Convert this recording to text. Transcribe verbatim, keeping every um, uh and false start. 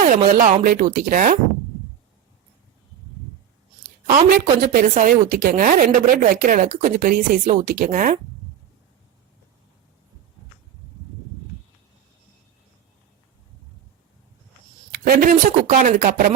அதில் முதல்ல ஆம்லேட் ஊற்றிக்கிறேன். ஆம்லேட் கொஞ்சம் பெருசாகவே ஊற்றிக்கங்க. ரெண்டு பிரெட் வைக்கிற அளவுக்கு கொஞ்சம் பெரிய சைஸில் ஊற்றிக்கங்க. ரெண்டு நிமிஷம் குக் ஆனதுக்கு அப்புறமா.